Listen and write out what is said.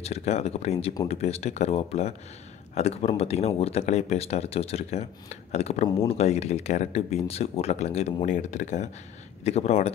வச்சுருக்கேன். அதுக்கப்புறம் இஞ்சி பூண்டு பேஸ்ட்டு, கருவேப்பிலை, அதுக்கப்புறம் பார்த்திங்கன்னா ஒரு தக்காளியை பேஸ்ட்டாக அரைச்சி வச்சுருக்கேன். அதுக்கப்புறம் 3 காய்கறிகள், கேரட்டு, பீன்ஸு, உருளைக்கிழங்கு, இது மூணையும் எடுத்திருக்கேன். இதுக்கப்புறம் வடை.